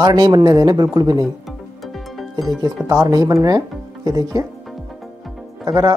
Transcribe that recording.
तार नहीं बनने देने, बिल्कुल भी नहीं। ये देखिए इसमें तार नहीं बन रहे हैं। ये देखिए, अगर